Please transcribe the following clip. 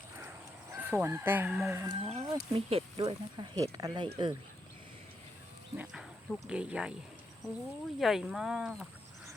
สวนแตงโมนะมีเห็ดด้วยนะคะ เห็ดอะไรเอ่ย เนี่ย ลูกใหญ่ๆ โอ้ยใหญ่มาก